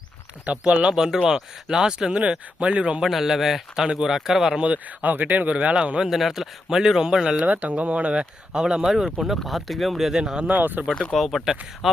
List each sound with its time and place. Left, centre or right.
0.4 s speech: right
0.9 s speech: centre
2.1 s speech: right
3.0 s speech: centre
4.6 s speech: right
5.7 s speech: right
6.1 s speech: centre
7.4 s speech: right; by 8.9 s centre
9.1 s speech: centre
10.2 s speech: centre
10.5 s speech: right
11.1 s speech: centre